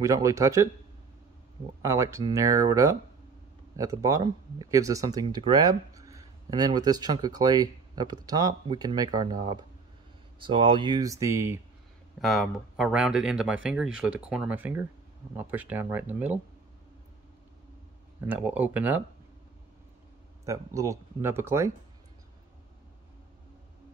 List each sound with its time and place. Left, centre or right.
0.0 s speech: centre
1.8 s speech: centre
12.2 s speech: centre
18.2 s speech: centre
20.4 s speech: centre